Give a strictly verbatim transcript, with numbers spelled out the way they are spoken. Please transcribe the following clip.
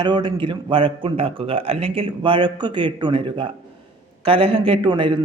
ആരോടെങ്കിലും വഴക്കുണ്ടാക്കുക അല്ലെങ്കിൽ വഴക്കു കേട്ടുണരുക, കലഹം കേട്ടുണരുന്ന.